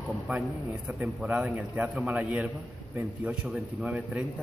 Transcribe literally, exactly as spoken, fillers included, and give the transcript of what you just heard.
Acompañen en esta temporada en el Teatro Malayerba, veintiocho, veintinueve, treinta.